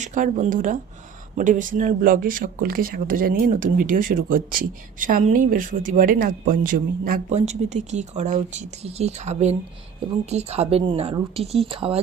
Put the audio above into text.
নমস্কার বন্ধুরা, মোটিভেশনাল ব্লগে সকলকে স্বাগত জানিয়ে নতুন ভিডিও শুরু করছি। সামনেই বৃহস্পতিবারে নাগপঞ্চমী। নাগপঞ্চমীতে কী করা উচিত, কী কী খাবেন এবং কি খাবেন না, রুটি কি খাওয়া।